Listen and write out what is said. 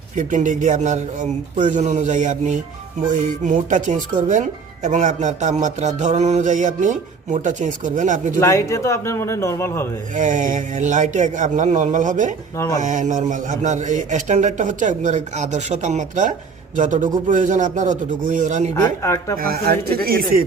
15 degree আপনার প্রয়োজন অনুযায়ী আপনি এই মোডটা চেঞ্জ করবেন এবং আপনার তাপমাত্রার ধরন অনুযায়ী আপনি মোডটা চেঞ্জ করবেন। আপনি যদি লাইটে তো আপনার মনে হয় নরমাল হবে। লাইটে আপনার নর্মাল হবে। Normal। Normal. আপনার এই স্ট্যান্ডার্ডটা হচ্ছে আপনার আদর্শ তাপমাত্রা, যতটুকু প্রয়োজন আপনার অতটুকুই ওরা নিবে। আরেকটা function আর ই।